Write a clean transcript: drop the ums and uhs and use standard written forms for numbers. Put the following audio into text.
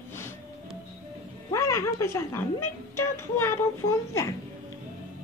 Well, I hope it's not a little problem for them.